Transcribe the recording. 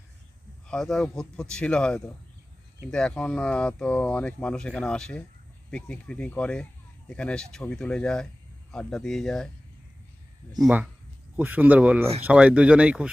হয়তো ভূত ফুত ছিল হয়তো, কিন্তু এখন তো অনেক মানুষ এখানে আসে, পিকনিক ফিকনিক করে, এখানে এসে ছবি তুলে যায়, আড্ডা দিয়ে যায়। বাহ, খুব সুন্দর বললো সবাই, দুজনেই খুব।